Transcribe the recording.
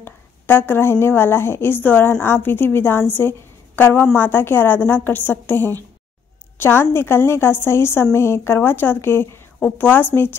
तक रहने वाला है। इस दौरान आप विधि विधान से करवा माता की आराधना कर सकते हैं। चांद निकलने का सही समय है। करवा चौथ के उपवास में।